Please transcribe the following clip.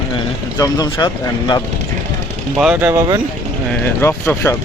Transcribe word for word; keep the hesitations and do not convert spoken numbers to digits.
জমজম স্বাদ, অ্যান্ড রাত বারোটায় পাবেন রফ টফ স্বাদ।